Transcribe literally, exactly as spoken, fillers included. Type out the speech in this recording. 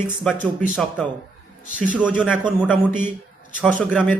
বা চব্বিশ সপ্তাহ। শিশুর ওজন এখন মোটামুটি ছশো গ্রামের।